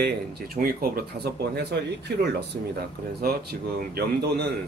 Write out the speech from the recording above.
이제 종이컵으로 5번 해서 1kg를 넣습니다. 그래서 지금 염도는